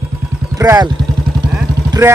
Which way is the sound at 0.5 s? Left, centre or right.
Centre.